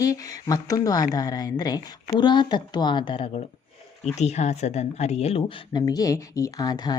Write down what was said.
ಮತ್ತೊಂದು ಆಧಾರ ಎಂದರೆ ಪುರಾತತ್ವ ಆಧಾರಗಳು. ಇತಿಹಾಸದ ಅರಿಯಲು ನಮಗೆ ಈ ಆಧಾರ.